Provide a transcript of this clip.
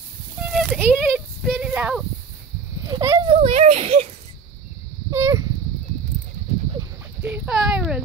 She just ate it and spit it out. That's hilarious. I